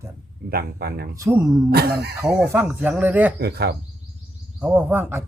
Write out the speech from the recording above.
ดังปานหยัง ซุ่มนั่นเขาบ่ฟังเสียงเลยเด้ เออครับ เขาบ่ฟังอา